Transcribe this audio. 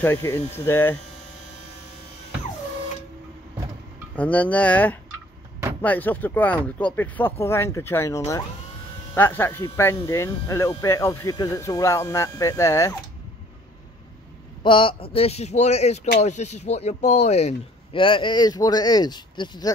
Take it into there. And then there, mate, it's off the ground. It's got a big fuck of anchor chain on it. That's actually bending a little bit, obviously, because it's all out on that bit there. But this is what it is, guys. This is what you're buying. Yeah, it is what it is. This is